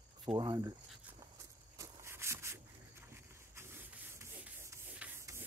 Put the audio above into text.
400.